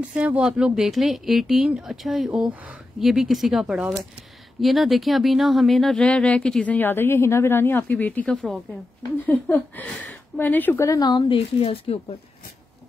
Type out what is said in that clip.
हैं वो आप लोग देख लें। 18, अच्छा ओह ये भी किसी का पड़ा हुआ है। ये ना देखें अभी ना हमें ना रह रह के चीज़ें याद है। ये हिना वीरानी आपकी बेटी का फ्रॉक है। मैंने शुक्र है नाम देख लिया इसके ऊपर।